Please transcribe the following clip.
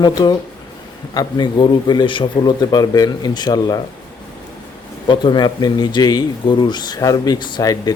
মতো আপনি গরু পেলে সফল হতে পারবেন ইনশাল্লাহ। প্রথমে আপনি নিজেই গরুর সার্বিক সাইড।